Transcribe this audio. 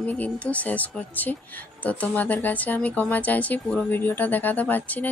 আমি কিন্তু শেষ করছি। তো তোমাদের কাছে আমি ক্ষমা চাইছি, পুরো ভিডিওটা দেখাতে পারছি না।